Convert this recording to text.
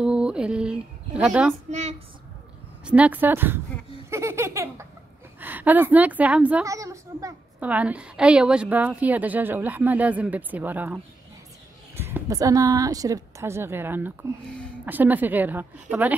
الغداء. Snacks. Snacks، هذا snacks يا حمزة. هذا مشروبات. طبعا أي وجبة فيها دجاج أو لحمة لازم بيبسي وراها، بس أنا شربت حاجة غير عنكم عشان ما في غيرها طبعا.